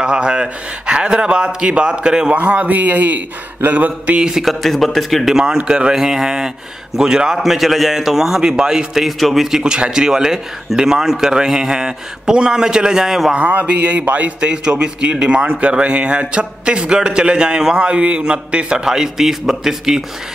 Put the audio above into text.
रहा है। हैदराबाद की बात करें, वहाँ भी यही लगभग 30, 31, 32 की डिमांड कर रहे हैं। गुजरात में चले जाएं तो वहाँ भी 22, 23, 24 की कुछ हैचरी वाले डिमांड कर रहे हैं। पूना में चले जाएं, वहाँ भी यही 22, 23, 24 की डिमांड कर रहे हैं। छत्तीसगढ़ चले जाएं, वहाँ भी 29, 28, 30, 32 की।